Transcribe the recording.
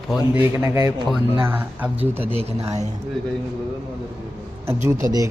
Phone देखने गए, phone ना, अब जूता देखना आए हैं। अब जूता देख।